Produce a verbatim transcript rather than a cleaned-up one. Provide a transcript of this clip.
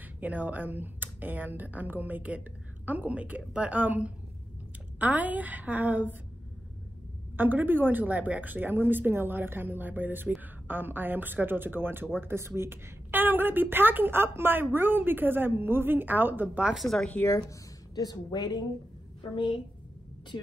You know, um, and I'm gonna make it. I'm gonna make it. But um, I have, I'm gonna be going to the library actually. I'm gonna be spending a lot of time in the library this week. Um, I am scheduled to go into work this week, and I'm gonna be packing up my room because I'm moving out. The boxes are here just waiting for me to.